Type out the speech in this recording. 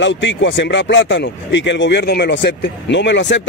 Tico a sembrar plátano y que el gobierno me lo acepte. No me lo acepta.